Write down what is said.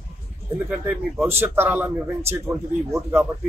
ఎందుకంటే మీ భవిష్యత్ తరాలను నిర్ణయించేటువంటిది ఓటు కాబట్టి.